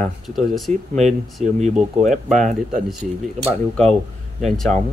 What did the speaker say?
Chúng tôi sẽ ship main Xiaomi Poco F3 đến tận địa chỉ vị các bạn yêu cầu nhanh chóng.